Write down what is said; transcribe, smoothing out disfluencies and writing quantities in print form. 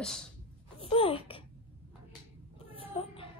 Fuck.